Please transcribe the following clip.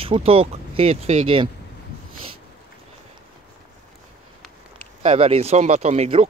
Futók hétvégén. Evelyn szombaton még.